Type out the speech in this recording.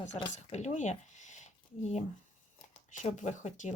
Зараз хвилює, і що б ви хотіли?